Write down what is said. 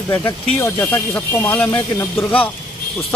बैठक थी और जैसा कि सबको मालूम है कि नवदुर्गा उत्सव।